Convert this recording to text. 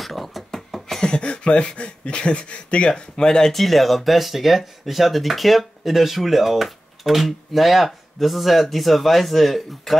Start. Digga, mein IT-Lehrer, Beste, gell? Ich hatte die Kipp in der Schule auf. Und naja, das ist ja dieser weiße